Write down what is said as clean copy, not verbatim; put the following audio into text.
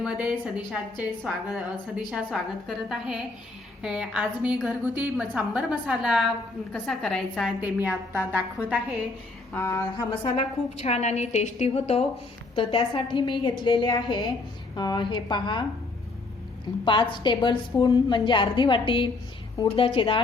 मध्ये सदिशा स्वागत करत आहे. आज मी घरगुती सांबर मसाला कसा करायचा आहे ते मी आता दाखवत आहे. हा मसाला खूप छान आणि टेस्टी होतो. तर त्यासाठी मी घेतलेले आहे, हे पहा, 5 टेबलस्पून म्हणजे अर्धी वाटी उडदाची डाळ.